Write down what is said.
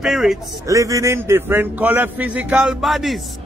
Spirits living in different color physical bodies.